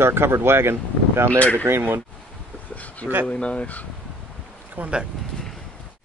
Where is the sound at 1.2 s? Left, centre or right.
Left.